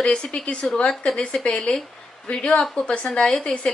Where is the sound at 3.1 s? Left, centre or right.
Centre.